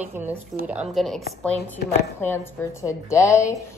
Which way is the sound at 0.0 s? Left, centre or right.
Centre.